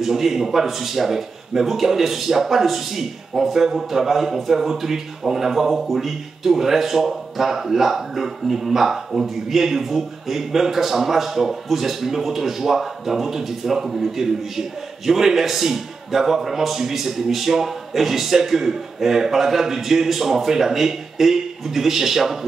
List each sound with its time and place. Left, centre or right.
0.0 s speech: centre